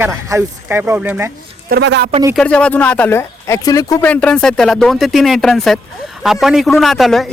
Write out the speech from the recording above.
करा हळूच, काय प्रॉब्लेम नाही. तर बघा, आपण इकडच्या बाजून आत आलोय. ॲक्च्युली खूप एंट्रन्स आहेत त्याला, 2 ते 3 एंट्रन्स आहेत. आपण इकडून आत आलोय.